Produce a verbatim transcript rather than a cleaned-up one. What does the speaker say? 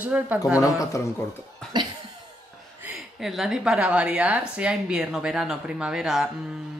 Solo el pantalón. Como no, un pantalón corto. El Dani, para variar, sea invierno, verano, primavera, mmm,